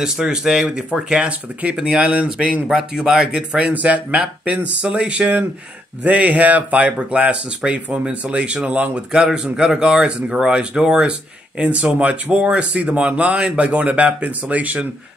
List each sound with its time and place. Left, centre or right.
0.0 s speech: centre
9.1 s speech: centre